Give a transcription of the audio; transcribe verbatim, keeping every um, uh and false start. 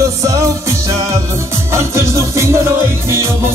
Coração fechado, antes do fim da noite eu vou.